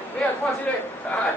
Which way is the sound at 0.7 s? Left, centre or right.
Centre.